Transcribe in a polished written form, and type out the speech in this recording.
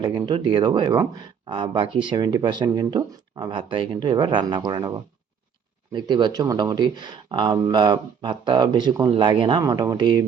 কিন্তু দিয়ে দেবো এবং বাকি 70% কিন্তু ভাতটাকে কিন্তু এবার রান্না করে নেবো। দেখতেই পাচ্ছ মোটামুটি ভাতটা বেশিক্ষণ লাগে না, মোটামুটি।